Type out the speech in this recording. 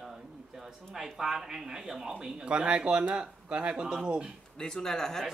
Trời, xuống đây pha nó ăn nãy giờ mỏ miệng gần. Còn hai con á, còn hai con tôm hùm. Đi xuống đây là hết.